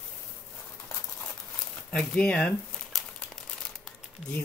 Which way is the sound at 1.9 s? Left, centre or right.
Centre.